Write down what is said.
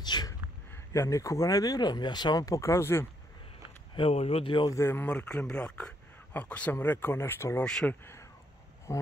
Ja nikoga ne diram, ja samo pokazujem. Evo ljudi, ovde je mrkli mrak. Ako sam rekao nešto loše,